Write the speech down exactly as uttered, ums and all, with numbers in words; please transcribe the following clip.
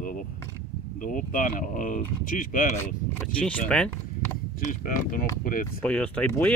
De opt ani, cincisprezece ani. cincisprezece ani? cincisprezece ani, un opureț. Păi ăsta e boier.